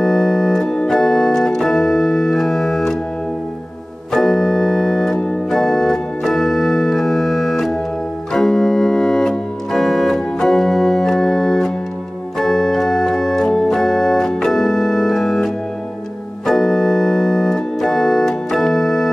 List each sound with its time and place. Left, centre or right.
0.0 s organ: centre
4.1 s organ: centre